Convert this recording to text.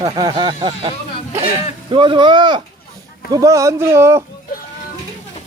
들어가지 마! 너 말 안 들어!